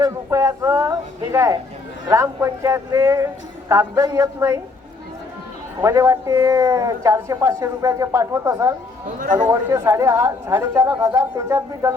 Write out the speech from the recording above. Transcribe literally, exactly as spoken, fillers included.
रुपयाचं ठीक आहे, ग्रामपंचायतले कागदही येत नाही. मला वाटते चारशे पाचशे रुपयाचे पाठवत असाल आणि वरचे साडे हा साडेचार हजार त्याच्यात बी.